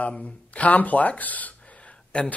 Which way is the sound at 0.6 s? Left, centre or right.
Left.